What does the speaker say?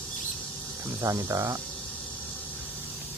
감사합니다.